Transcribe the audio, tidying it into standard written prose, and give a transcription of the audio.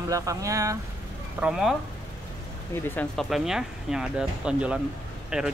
Belakangnya tromol. Ini desain stop lampnya yang ada tonjolan aero.